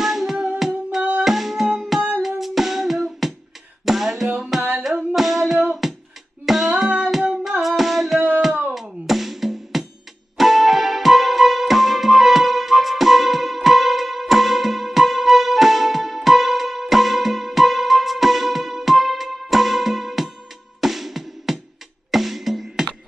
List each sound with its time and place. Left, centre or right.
0.0 s music: centre
5.8 s a sound: centre
6.4 s music: centre